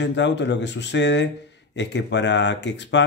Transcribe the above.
Auto lo que sucede es que para que expanda